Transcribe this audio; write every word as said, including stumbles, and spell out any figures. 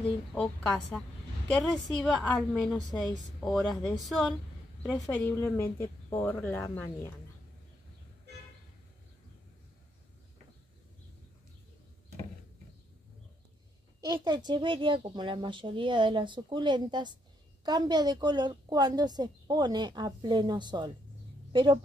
O casa que reciba al menos seis horas de sol, preferiblemente por la mañana. Esta echeveria, como la mayoría de las suculentas, cambia de color cuando se expone a pleno sol, pero